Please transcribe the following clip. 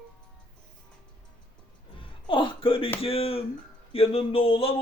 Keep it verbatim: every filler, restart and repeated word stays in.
Ah karıcığım, yanında olamam.